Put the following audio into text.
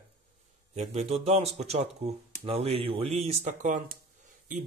Якби додам, спочатку налию олії стакан і